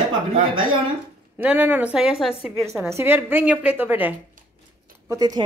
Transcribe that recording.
No. Saya sa Sibir sana. Sibir, bring your plate over there. Put it here.